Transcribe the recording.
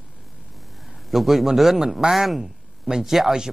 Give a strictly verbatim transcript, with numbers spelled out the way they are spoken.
លោកគួយប៊ុនរឿនមិនបានបញ្ជាក់ឲ្យ